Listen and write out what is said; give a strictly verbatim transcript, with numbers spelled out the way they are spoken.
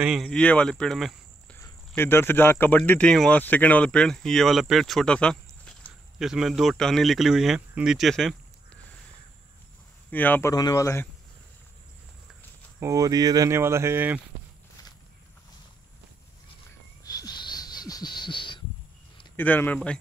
नहीं, ये वाले पेड़ में, इधर से जहाँ कबड्डी थी वहाँ सेकंड वाला पेड़, ये वाला पेड़ छोटा सा, इसमें दो टहनी निकली हुई है नीचे से, यहाँ पर होने वाला है। और ये रहने वाला है इधर मेरे भाई।